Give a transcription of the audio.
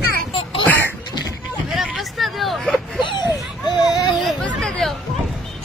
मेरा बस्ता दो, बस्ता दो।